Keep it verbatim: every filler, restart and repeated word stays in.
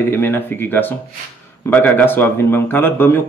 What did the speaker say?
Leve men nan figi gason. M pa ka gason ap vin ban m kalòt, ban m yon.